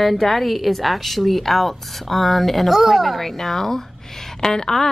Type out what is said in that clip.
And Daddy is actually out on an appointment right now. And